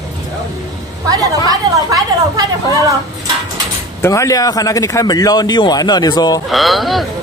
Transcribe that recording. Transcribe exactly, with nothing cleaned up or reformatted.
快点了，快点了，快点了，快点回来了。等下你喊他给你开门了，你用完了，你说。